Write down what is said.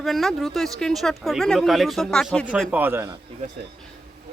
না, দ্রুত স্ক্রিনশট করবেন এবং দ্রুত পাঠিয়ে দিবেন। পাওয়া যায় না, ঠিক আছে।